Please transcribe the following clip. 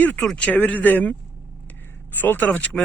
Bir tur çevirdim. Sol tarafa çıkmaya.